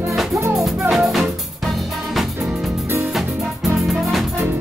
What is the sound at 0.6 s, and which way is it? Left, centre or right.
Music, centre.